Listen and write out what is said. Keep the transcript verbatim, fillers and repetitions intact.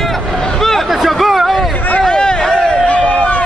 Attention, allez, allez.